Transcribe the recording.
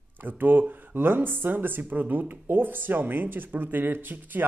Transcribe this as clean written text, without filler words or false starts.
Eu estou lançando esse produto oficialmente, esse produto ele é ticket.